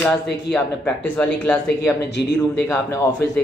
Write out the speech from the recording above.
Class देखी, आपने practice वाली क्लास देखी, आपने जीडी रूम देखा, आपने ऑफिस देखा।